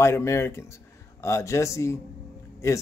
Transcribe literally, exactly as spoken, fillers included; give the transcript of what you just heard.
White Americans. Uh, Jesse is